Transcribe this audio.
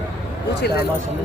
પૂછી લે.